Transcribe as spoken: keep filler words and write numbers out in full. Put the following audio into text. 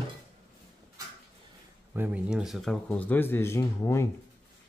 Mas, menina, você tava com os dois dedinhos ruins.